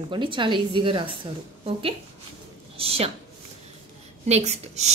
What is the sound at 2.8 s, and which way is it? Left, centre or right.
Speech, right.